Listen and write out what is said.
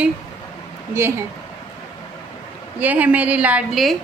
ये है मेरी लाडली।